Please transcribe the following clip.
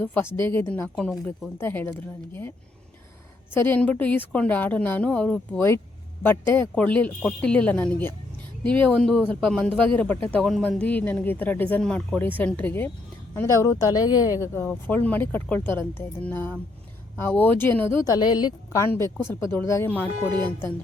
First ಡೇಗೆ ಇದನ್ನು ಹಾಕ್ಕೊಂಡು ಹೋಗಬೇಕು ಅಂತ ಹೇಳಿದ್ರು ನನಗೆ. ಸರಿ ಅಂದ್ಬಿಟ್ಟು ಈಸ್ಕೊಂಡು ಆರ್ಡ್ರ್ ನಾನು. ಅವರು ವೈಟ್ ಬಟ್ಟೆ ಕೊಟ್ಟಿರಲಿಲ್ಲ ನನಗೆ. ನೀವೇ ಒಂದು ಸ್ವಲ್ಪ ಮಂದವಾಗಿರೋ ಬಟ್ಟೆ ತೊಗೊಂಡು ಬಂದು ನನಗೆ ಈ ಥರ ಡಿಸೈನ್ ಮಾಡಿಕೊಡಿ ಸೆಂಟ್ರಿಗೆ ಅಂದರೆ, ಅವರು ತಲೆಗೆ ಫೋಲ್ಡ್ ಮಾಡಿ ಕಟ್ಕೊಳ್ತಾರಂತೆ ಅದನ್ನು. ಆ ಓಜಿ ಅನ್ನೋದು ತಲೆಯಲ್ಲಿ ಕಾಣಬೇಕು, ಸ್ವಲ್ಪ ದೊಡ್ಡದಾಗೆ ಮಾಡಿಕೊಡಿ ಅಂತಂದರು.